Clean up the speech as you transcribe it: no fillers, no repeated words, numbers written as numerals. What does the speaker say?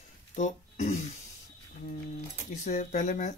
तो इससे पहले मैं